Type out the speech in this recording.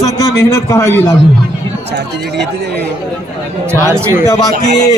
संघ मेहनत करावी लागेल. 5 मिनिटं बाकी.